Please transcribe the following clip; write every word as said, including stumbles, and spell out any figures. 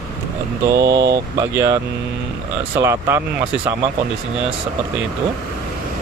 Untuk bagian selatan masih sama kondisinya seperti itu.